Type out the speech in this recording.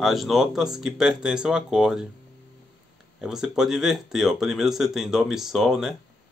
As notas que pertencem ao acorde. Aí você pode inverter, ó. Primeiro você tem Dó, Mi, Sol, né?